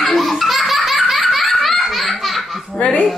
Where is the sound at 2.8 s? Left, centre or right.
Left.